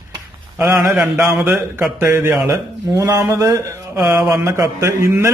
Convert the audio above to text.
അതാണ് രണ്ടാമത് കത്തെഴുതിയ ആള്. മൂന്നാമത് വന്ന കത്ത് ഇന്നലെ.